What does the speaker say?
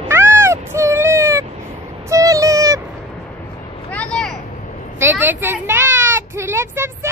Ah, Tulip! Tulip! Brother! Fidgets is mad! Tulip's upset!